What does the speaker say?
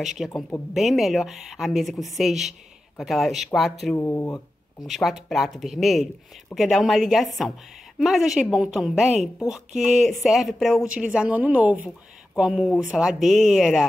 Acho que ia compor bem melhor a mesa com seis, com aquelas quatro, com os quatro pratos vermelhos, porque dá uma ligação. Mas achei bom também porque serve para eu utilizar no ano novo, como saladeira.